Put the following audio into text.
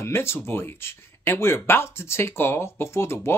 Mental voyage, and we're about to take off before the